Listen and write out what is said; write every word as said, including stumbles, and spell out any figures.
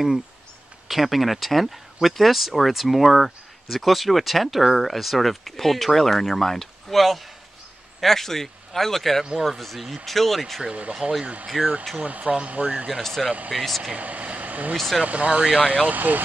Camping in a tent with this, or it's more, is it closer to a tent or a sort of pulled trailer in your mind? Well, actually, I look at it more of as a utility trailer to haul your gear to and from where you're gonna set up base camp. When we set up an R E I alcove